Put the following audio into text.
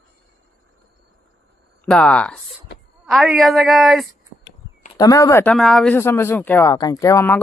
બસ, આવી ગયા છે ગાઈસ. તમે હવે તમે આ વિશે તમે શું કહેવા, કઈ કહેવા માંગો?